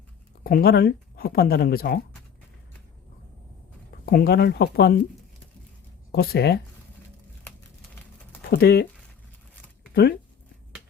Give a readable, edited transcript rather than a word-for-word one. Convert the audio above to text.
공간을 확보한다는 거죠. 공간을 확보한 곳에 포대를.